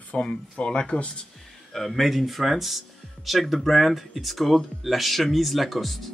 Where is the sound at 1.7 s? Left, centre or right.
Centre.